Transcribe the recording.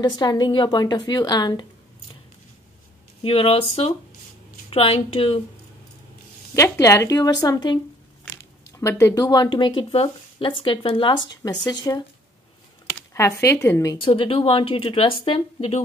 Understanding your point of view, and you are also trying to get clarity over something, but they do want to make it work. Let's get one last message here. Have faith in me. So they do want you to trust them. They do